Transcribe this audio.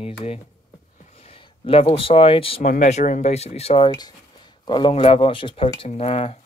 Easy. Level sides, my measuring basically side. Got a long level, it's just poked in there.